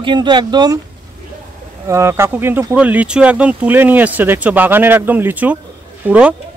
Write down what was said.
কিন্তু একদম কাকু কিন্তু পুরো লিচু একদম তুলে নিয়ে এসছে, দেখছো বাগানের একদম লিচু পুরো।